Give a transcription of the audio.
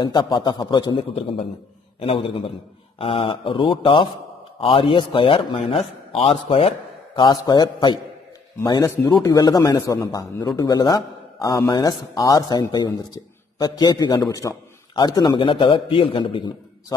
Length of path of approach வந்து கொடுத்துருக்கேன் பாருங்க. என்ன கொடுத்துருக்கேன் பாருங்க. Root of RA square minus R square cos square phi minus, இந்த ரூட்டுக்கு வெளில தான் மைனஸ் வரணும்ப்பா. இந்த ரூட்டுக்கு வெளில தான் minus R sign by வந்துருச்சு. இப்போ கேபி கண்டுபிடிச்சிட்டோம். அடுத்து நமக்கு என்ன தேவை? பிஎல் கண்டுபிடிக்கணும். ஸோ.